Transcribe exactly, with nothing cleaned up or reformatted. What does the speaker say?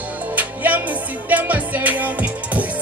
Yeah, me see them a say me.